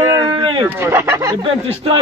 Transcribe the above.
Ik ben te.